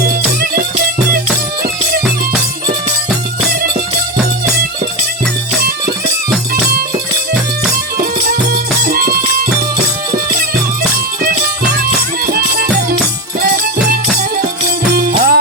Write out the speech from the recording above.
(no speech)